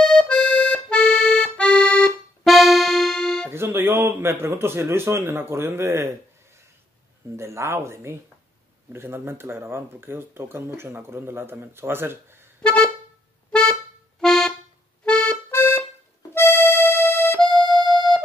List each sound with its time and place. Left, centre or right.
0.0 s accordion: centre
0.3 s accordion: left
0.8 s accordion: centre
2.4 s music: centre
3.4 s speech: right
7.3 s speech: right
12.6 s vehicle horn: centre
14.2 s music: centre
15.0 s accordion: centre
15.5 s music: left
17.6 s music: left